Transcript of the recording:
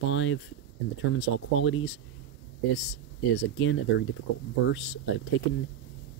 5 and determines all qualities. This is again a very difficult verse. I've taken